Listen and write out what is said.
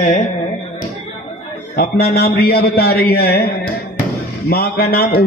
अपना नाम रिया बता रही है, माँ का नाम।